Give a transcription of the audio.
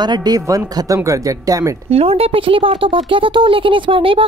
हमारा डे 1 खत्म कर दिया, डैम it. लौंडे पिछली बार तो भाग गया था तू, लेकिन इस बार नहीं भाग।